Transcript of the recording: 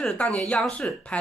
是当年央视拍。